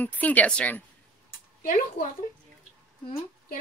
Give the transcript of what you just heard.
Cynthia's turn. ¿Ya lo he jugado? ¿Mm?